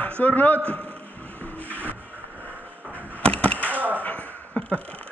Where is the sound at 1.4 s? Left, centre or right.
Left.